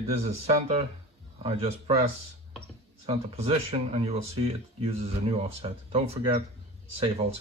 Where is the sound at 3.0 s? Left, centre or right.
Centre.